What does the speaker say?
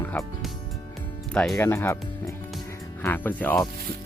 ครับ ไต่กันนะครับนี่ หากเป็นสิออก